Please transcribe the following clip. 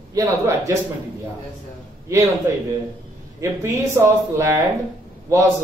ಏನಾದ್ರೂ ಅಡ್ಜಸ್ಟ್ಮೆಂಟ್ ಇದೆಯಾ? Yes, sir. ಏನಂತ ಇದೆ? A piece of land was.